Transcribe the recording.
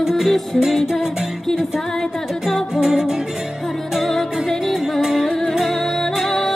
ふりして切り裂いた歌を春の風に舞う花。